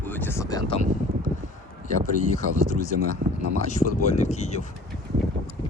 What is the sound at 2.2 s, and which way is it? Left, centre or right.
Speech, left.